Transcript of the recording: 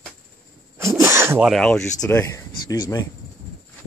A lot of allergies today. Excuse me.